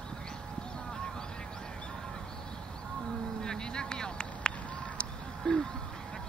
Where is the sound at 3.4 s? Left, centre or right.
Centre.